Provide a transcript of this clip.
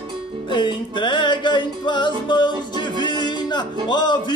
Entrega em tuas mãos divina, ó.